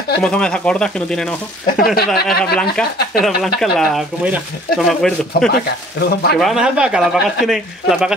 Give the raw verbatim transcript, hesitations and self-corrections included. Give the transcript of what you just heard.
¿Cómo son esas gordas que no tienen ojos? Esas, esas blancas, esas blancas, la, ¿cómo era? No me acuerdo. Son vacas, son vacas. Que van a esas vacas, las vacas tienen, las vacas.